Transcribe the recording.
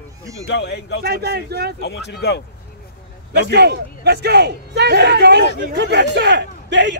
You can go, Aiden. Go 26. I want you to go. Let's go. Let's go. There you go. Come back side. There you